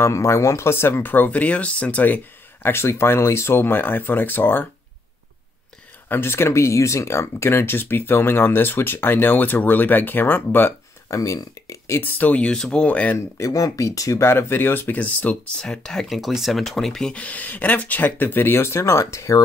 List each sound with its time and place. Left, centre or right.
0.0 s speech: left
2.6 s speech: left
6.0 s speech: left
11.1 s speech: left
12.0 s speech: left
12.4 s speech: centre
12.8 s speech: left
13.4 s speech: left
14.3 s speech: left
15.6 s speech: centre
16.1 s speech: centre
17.1 s speech: left